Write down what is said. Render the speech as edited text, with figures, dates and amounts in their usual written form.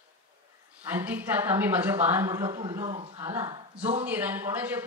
आनी टिकटाक आमी म्हाज्या बान म्हटलो, तूं लो खाला जमनीर आनी कोणाचे.